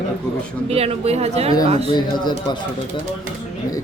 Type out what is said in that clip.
খুবই সুন্দর। 92,000। 92,500 টাকা। আমি।